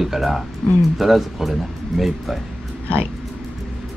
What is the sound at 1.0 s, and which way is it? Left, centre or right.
Speech, centre.